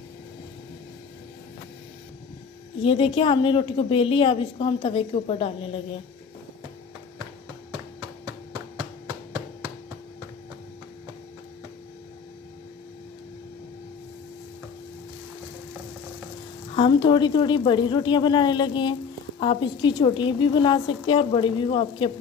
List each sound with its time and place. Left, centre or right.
2.8 s a woman's voice: left
16.7 s a woman's voice: centre